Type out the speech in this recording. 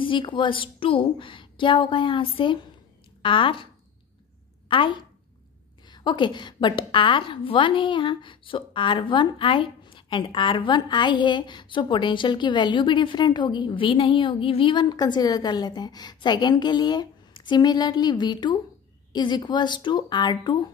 Is equals to क्या होगा यहाँ से R I, okay, but R1 है यहाँ, so R1 I and R1 I है, सो पोटेंशियल की वैल्यू भी डिफरेंट होगी, वी नहीं होगी, V1 consider कर लेते हैं। सेकेंड के लिए similarly V2 is equals to R2।